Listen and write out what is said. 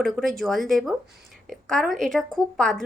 করে করে জল দেব, কারণ এটা খুব পাতলা।